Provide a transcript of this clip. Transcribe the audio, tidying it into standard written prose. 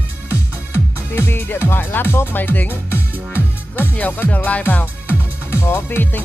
TV, điện thoại, laptop, máy tính. Rất nhiều các đường line vào. Có vi tinh.